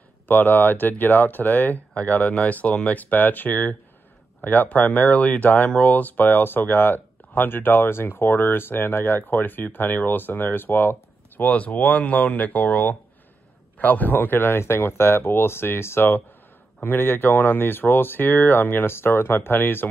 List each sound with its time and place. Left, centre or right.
0.3 s speech: left